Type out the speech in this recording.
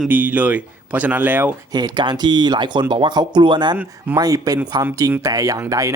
ดีเลย เพราะฉะนั้นแล้วเหตุการณ์ที่หลายคนบอกว่าเขากลัวนั้นไม่เป็นความจริงแต่อย่างใด